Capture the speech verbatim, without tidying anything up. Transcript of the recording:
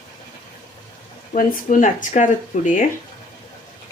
ಒಂದು ಸ್ಪೂನ್ ಅಚ್ಕಾರದ ಪುಡಿ.